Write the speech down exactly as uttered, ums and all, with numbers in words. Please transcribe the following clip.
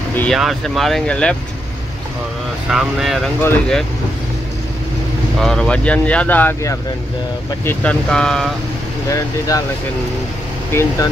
अभी यहाँ से मारेंगे लेफ्ट और सामने रंगोली गेट। और वजन ज़्यादा आ गया फ्रेंड, पच्चीस टन का गारंटी था लेकिन तीन टन।